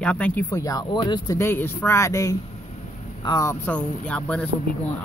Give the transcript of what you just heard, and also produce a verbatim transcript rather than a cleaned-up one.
Y'all, thank you for y'all orders. Today is Friday. Um, so y'all bonnets will be going.